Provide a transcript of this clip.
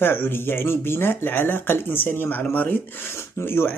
يعني بناء العلاقة الإنسانية مع المريض.